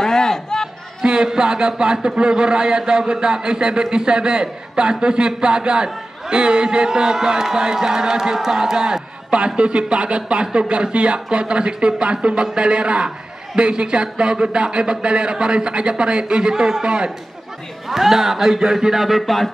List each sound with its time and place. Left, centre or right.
0.0 s a sound: centre
1.0 s a man's voice: right
17.8 s a man's voice: centre